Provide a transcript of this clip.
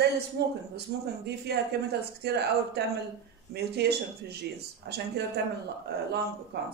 زي ال smoking. ال smoking دي فيها chemicals كتيرة قوي بتعمل mutation في ال genes، عشان كده بتعمل lung cancer.